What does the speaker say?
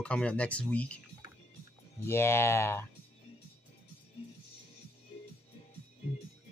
Coming up next week. Yeah.